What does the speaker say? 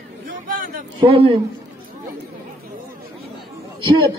Солим. Чек.